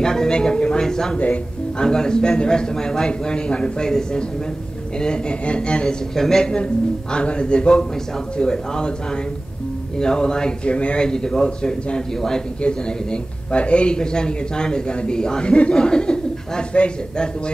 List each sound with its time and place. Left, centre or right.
0.0 s speech: centre
1.1 s a man's voice: left
1.8 s a man's voice: centre
6.1 s a man's voice: centre